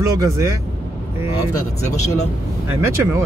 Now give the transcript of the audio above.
הוולוג הזה. אהבת את הצבע שלה? האמת שמאוד.